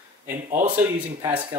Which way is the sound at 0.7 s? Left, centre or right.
Centre.